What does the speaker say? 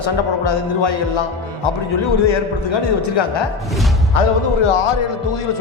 சண்டை போடக்கூடாது நிர்வாகிகள்லாம் அப்படின்னு சொல்லி ஒரு இதை ஏற்படுத்துக்கான்னு இது வச்சுருக்காங்க. அதில் வந்து ஒரு 6-7 தொகுதிகள்.